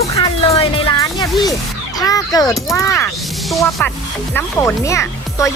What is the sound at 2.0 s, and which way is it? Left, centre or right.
Speech, centre.